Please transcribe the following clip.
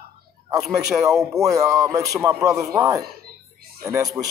I was make sure old boy, make sure my brother's right. And that's what.